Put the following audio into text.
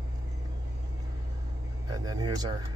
And then here's our